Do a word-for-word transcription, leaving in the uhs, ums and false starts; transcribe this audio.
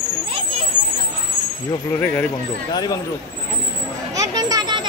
Yo floor gari bangjo. Gari bangjo.